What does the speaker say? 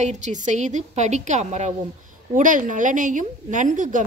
பயிற்சி செய்து படிக்க அமரவும். உடல் நலனையும் நன்கு.